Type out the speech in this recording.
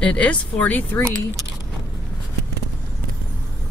It is 43.